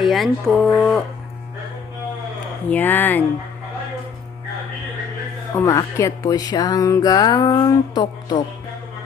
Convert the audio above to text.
Ayan po. Yan. Umaakyat po siya hanggang tuktok.